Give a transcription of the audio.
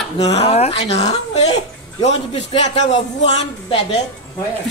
Não, cai não. Eu ando de bicicleta, tava voando, bebê.